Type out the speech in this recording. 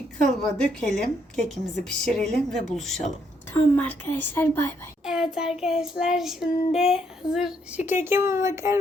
Kalıba dökelim, kekimizi pişirelim ve buluşalım. Tamam arkadaşlar, bay bay. Evet arkadaşlar, şimdi hazır şu kekime bakar.